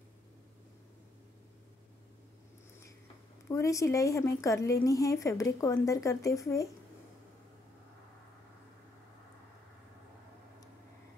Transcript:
पूरी सिलाई हमें कर लेनी है फैब्रिक को अंदर करते हुए।